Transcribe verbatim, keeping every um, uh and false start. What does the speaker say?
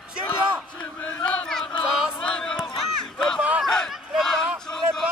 Ziemia! Czas! Klepa! Klepa! Klepa!